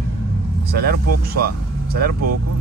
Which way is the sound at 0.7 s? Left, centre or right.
Right.